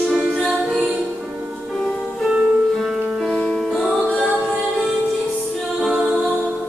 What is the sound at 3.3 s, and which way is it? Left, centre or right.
Music, centre.